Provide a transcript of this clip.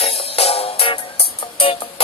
(no speech)